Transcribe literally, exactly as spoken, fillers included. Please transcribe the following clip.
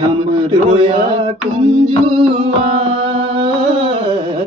हम रोया कुंजुआ।